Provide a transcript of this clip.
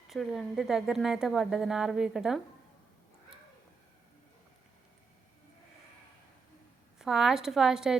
చూడండి దగ్గరనైతే పడ్డది నారు పీకడం. Fast fast.